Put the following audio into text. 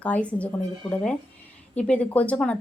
காய் செஞ்சுக்கணும் இது கூடவே. இப்போ இது கொஞ்சமாக நான்.